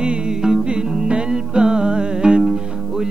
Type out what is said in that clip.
بينا البعاد.